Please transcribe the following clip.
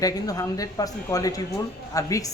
এটা কিন্তু 100% কোয়ালিটিফুল আর বিগ।